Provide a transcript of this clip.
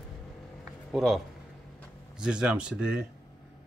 Bura zirzəmisidir.